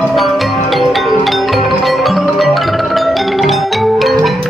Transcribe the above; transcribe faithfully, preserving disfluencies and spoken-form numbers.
(no speech)